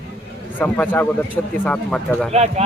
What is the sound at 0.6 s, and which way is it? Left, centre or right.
Speech, centre.